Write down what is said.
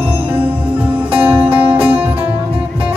(no speech)